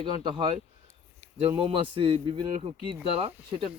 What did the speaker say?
কারণটা হয়, যেমন মৌমাছি, বিভিন্ন রকম কীট দ্বারা সেটা।